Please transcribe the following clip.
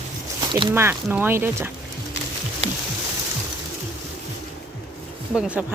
เป็นหมากน้อยเด้อจ้ะ เบิ่งสภ